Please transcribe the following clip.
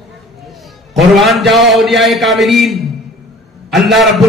कुर्बान जाओ औलियाए कामिलीन, अल्लाह रब्बुल।